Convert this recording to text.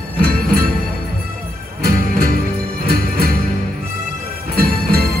(no speech)